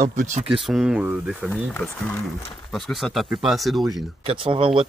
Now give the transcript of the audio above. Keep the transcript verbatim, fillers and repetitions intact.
Un petit caisson euh, des familles parce que, parce que ça tapait pas assez d'origine. quatre cent vingt watts.